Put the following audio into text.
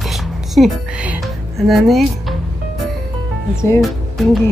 안 하네. 아주 연기.